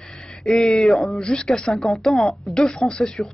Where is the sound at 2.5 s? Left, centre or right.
Centre.